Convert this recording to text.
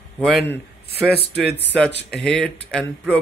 When faced with such hate and